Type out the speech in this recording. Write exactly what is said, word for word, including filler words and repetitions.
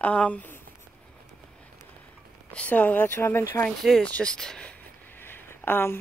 Um, so that's what I've been trying to do, is just, um,